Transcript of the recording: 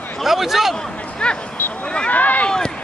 How it's up?